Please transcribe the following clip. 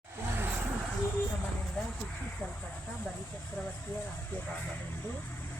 Vishnu ತ್ರಿವಿಕ್ರಮನಿಂದ ಶಿಕ್ಷಿಸಲ್ಪಟ್ಟ ಬಲಿಚಕ್ರವರ್ತಿಯ ರಾಜ್ಯಭಾಗವೆಂದು.